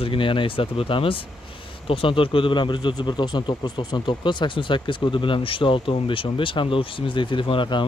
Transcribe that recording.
Hozirgina yana eslatib o'tamiz. 94 kodi bilan 131 99 99, 88 kodi bilan 36 15 15 hamda ofisimizdagi telefon raqami.